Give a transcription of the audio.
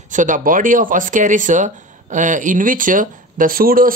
So the body of Ascaris in which the pseudo